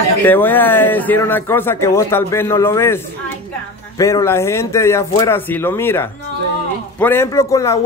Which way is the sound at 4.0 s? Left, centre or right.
Centre.